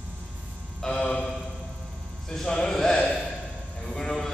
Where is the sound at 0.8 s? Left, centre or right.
Centre.